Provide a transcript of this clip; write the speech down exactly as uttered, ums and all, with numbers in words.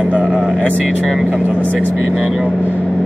And the uh, S E trim comes with a six-speed manual.